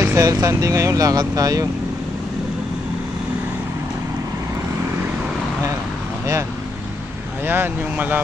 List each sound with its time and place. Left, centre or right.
0.0 s speech: right
7.4 s speech: right